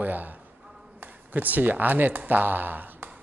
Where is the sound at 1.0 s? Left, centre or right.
Right.